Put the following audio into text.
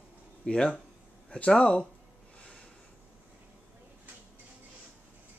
Yeah, that's all.